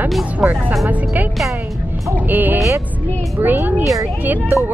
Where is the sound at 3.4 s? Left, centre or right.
Right.